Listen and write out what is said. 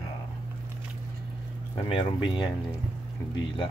May meron ba yan eh? Dila.